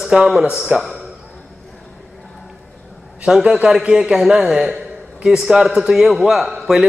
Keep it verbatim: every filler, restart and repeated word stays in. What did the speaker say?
मनस्का। शंकराचार्य की ये कहना है कि इसका अर्थ तो ये हुआ, पहले।